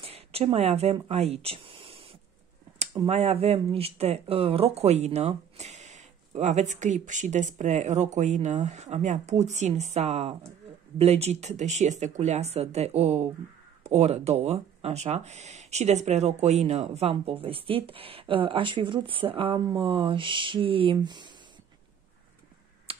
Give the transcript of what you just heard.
Ce mai avem aici? Mai avem niște rocoină. Aveți clip și despre rocoină. A mea puțin s-a blegit, deși este culeasă de o oră, două, așa. Și despre rocoină v-am povestit. Aș fi vrut să am și